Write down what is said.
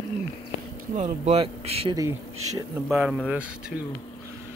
There's a lot of black shitty shit in the bottom of this too.